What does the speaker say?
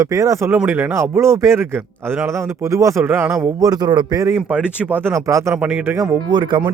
பேராக சொல்ல முடியல, ஏன்னா அவ்வளோ பேர் இருக்குது. அதனால தான் வந்து பொதுவாக சொல்கிறேன். ஆனால் ஒவ்வொருத்தரோட பேரையும் படித்து பார்த்து நான் பிரார்த்தனை பண்ணிக்கிட்டு இருக்கேன். ஒவ்வொரு கமெண்ட்.